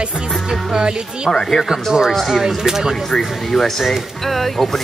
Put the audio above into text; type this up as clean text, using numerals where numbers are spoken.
Российских людей. All right, here comes Laurie Stevens, bib 23 from the USA, opening.